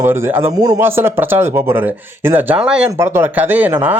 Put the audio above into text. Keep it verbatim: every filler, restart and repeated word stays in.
வருது. அந்த மூணு மாசத்துல பிரச்சாரத்துக்கு போக போறாரு. இந்த ஜனநாயகன் படத்தோட கதையே என்னன்னா.